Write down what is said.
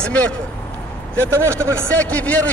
Мертвых, для того, чтобы всякий верующий.